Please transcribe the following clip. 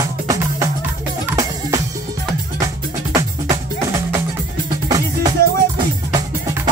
Mrs. Ewebi.